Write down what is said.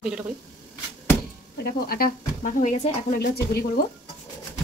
ভিডিওটা করি। দেখো আটা মাখা হয়ে গেছে, এখন এগুলো হচ্ছে গুলি করবো।